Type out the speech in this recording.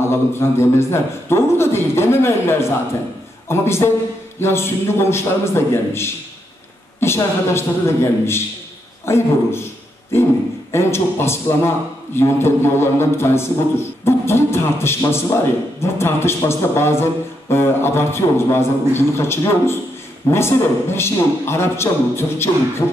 Alalım falan demezler. Doğru da değil, dememeliler zaten. Ama bizde ya Sünni komşularımız da gelmiş. İş arkadaşları da gelmiş. Ayıp olur. Değil mi? En çok baskılama yöntem yollarından bir tanesi budur. Bu dil tartışması var ya, dil tartışmasında bazen abartıyoruz, bazen ucunu kaçırıyoruz. Mesele bir şeyin Arapça mı, Türkçe mi, Kürtçe